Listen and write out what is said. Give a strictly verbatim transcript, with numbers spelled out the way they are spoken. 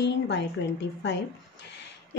By twenty-five.